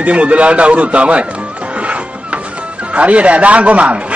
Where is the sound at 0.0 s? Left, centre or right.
Right.